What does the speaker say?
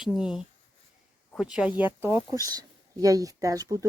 Хоча є також, я їх теж буду.